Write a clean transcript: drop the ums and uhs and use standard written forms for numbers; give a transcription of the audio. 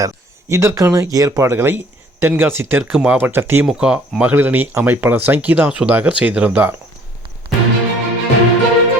இதற்கான ஏற்பாடுகளை தென்காசி தெற்கு மாவட்ட திமுக மகளிரணி அமைப்பாளர் சங்கீதா சுதாகர் செய்திருந்தார்.